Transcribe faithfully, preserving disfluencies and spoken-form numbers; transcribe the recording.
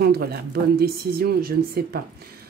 Prendre la bonne décision, je ne sais pas.